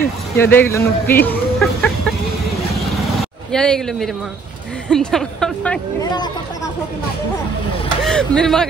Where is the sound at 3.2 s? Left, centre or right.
Centre.